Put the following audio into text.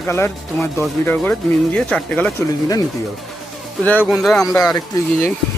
Colour তোমার 10 metre করে মিন দিয়ে 4টে কালার 40 মিটার নিতেই হবে। তো যাই হোক বন্ধুরা, আমরা আরেকটু এগিয়ে যাই।